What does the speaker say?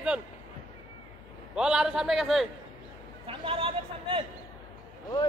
বল আরো সামনে গেছে, সামনে আরো আগে সামনে। ওই।